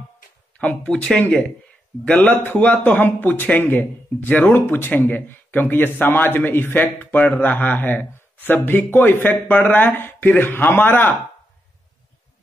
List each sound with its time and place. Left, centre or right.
0.8 s speech: centre
2.0 s speech: left